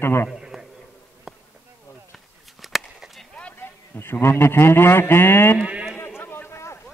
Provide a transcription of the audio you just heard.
शुभम ने खेल दिया गेंद।